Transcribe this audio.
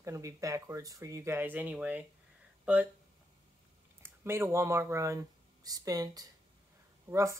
Gonna be backwards for you guys anyway. But made a Walmart run, spent roughly